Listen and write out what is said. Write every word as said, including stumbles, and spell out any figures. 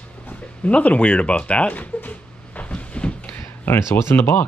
Nothing weird about that. All right, so what's in the box?